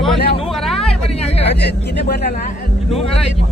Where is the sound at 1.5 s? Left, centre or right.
Left.